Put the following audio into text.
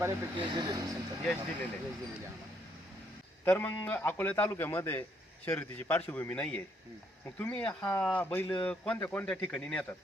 बऱ्यापैकी यश दिलेले. यश दिलेले. यश दिलेले आम्हाला. तर मग अकोले तालुक्यामध्ये शर्यतीची पार्श्वभूमी नाहीये, मग तुम्ही हा बैल कोणत्या कोणत्या ठिकाणी नेतात?